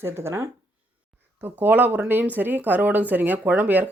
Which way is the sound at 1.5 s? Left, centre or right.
Right.